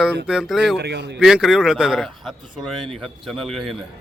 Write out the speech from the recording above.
ಅಂತೇಳಿ ಪ್ರಿಯಾಂಕ್ ಖರ್ಗೆ ಅವ್ರು ಹೇಳ್ತಾ ಇದ್ದಾರೆ. 10 ಸುಳ್ಳು ಏನು, 10 ಚಾನಲ್ಗಳೇನು.